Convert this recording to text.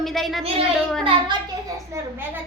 9 అయినా తినడు అని. అలవాటు చేసేస్తున్నారు. బేగా.